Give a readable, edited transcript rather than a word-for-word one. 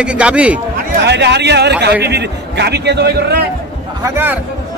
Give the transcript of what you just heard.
কি গাভী? গাভী কে জবাই করে রে? হাজার।